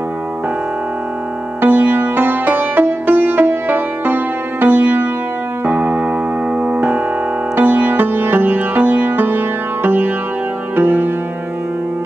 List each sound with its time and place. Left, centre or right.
1.6 s music: right